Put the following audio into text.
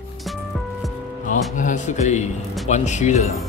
好，那它是可以弯曲的。